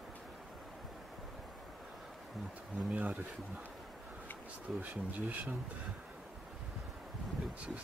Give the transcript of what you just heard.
No to na miarę chyba 180. Więc jest.